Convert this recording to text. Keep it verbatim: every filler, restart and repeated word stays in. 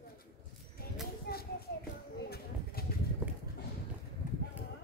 Permiso que se ponga.